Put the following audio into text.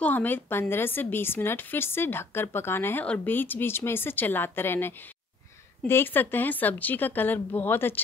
तो हमें 15 से 20 मिनट फिर से ढककर पकाना है और बीच बीच में इसे चलाते रहना है। देख सकते हैं सब्जी का कलर बहुत अच्छा।